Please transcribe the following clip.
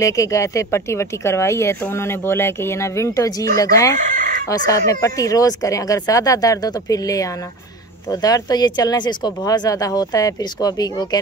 लेके गए थे, पट्टी वट्टी करवाई है, तो उन्होंने बोला है कि ये ना विंटो जी लगाएं और साथ में पट्टी रोज़ करें, अगर ज़्यादा दर्द हो तो फिर ले आना। तो दर्द तो ये चलने से इसको बहुत ज़्यादा होता है। फिर इसको अभी वो कह।